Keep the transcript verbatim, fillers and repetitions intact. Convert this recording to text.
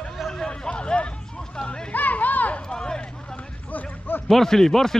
Bora, Felipe, bora, Felipe.